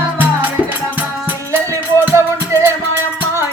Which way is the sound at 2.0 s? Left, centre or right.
Right.